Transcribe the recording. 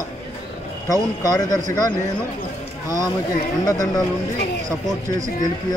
Town కార్యదర్శిగా నేను ఆమెకి అండదండలుండి సపోర్ట్ చేసి గెలిపి.